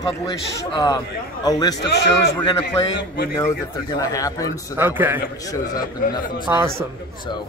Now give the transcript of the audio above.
Publish a list of shows we're going to play. We know that they're going to happen, so that way nobody shows up and nothing's there. Awesome. So.